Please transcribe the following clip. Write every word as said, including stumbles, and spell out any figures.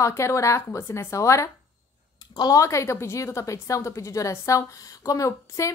Quero orar com você nessa hora. Coloca aí teu pedido, tua petição, teu pedido de oração. Como eu sempre